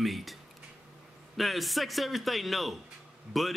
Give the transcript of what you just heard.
Meat. Now, is sex everything? No. But